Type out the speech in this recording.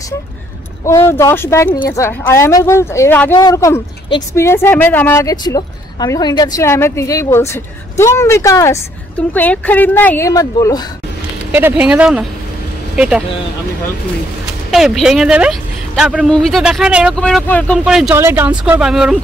ও 10 bag নিয়ে যায়। আর আহমেদ বল, এর আগেও ওরকম এক্সপিরিয়েন্স আহমেদ আমার আগে ছিল, আমি যখন ইন্ডিয়াতে ছিলাম আহমেদ নিজেই বলছে তুম বিকাশ তুমকো এক খরিদনা ये মত বলো। এটা ভেঙে দাও না, এটা আমি হেল্প মি। এই ভেঙে দেবে, তারপরে মুভিতে দেখায় না এরকম এরকম এরকম করে জলে ডান্স করবো, আমি ওরকম।